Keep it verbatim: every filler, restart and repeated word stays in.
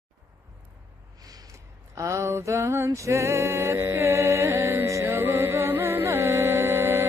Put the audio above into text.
Алдан четкен чылгыныны.